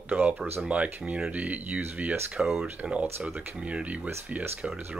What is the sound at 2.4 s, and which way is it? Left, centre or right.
Speech, centre.